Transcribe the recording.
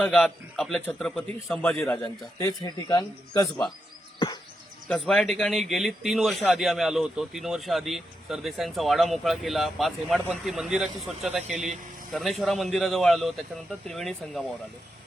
गात आपल्या छत्रपती संभाजीराजांचा. तेच हे ठिकाण कसबा. कसबा या ठिकाणी गेली 3 वर्ष आधी आम्ही आलो होतो. 3 वर्ष आधी सरदेसाईंचा वाडा मोकळा केला, 5 हेमाडपंथी मंदिराची स्वच्छता केली, कर्णेश्वरा मंदिराजवळ आलो, त्याच्यानंतर त्रिवेणी संगमावर आलो.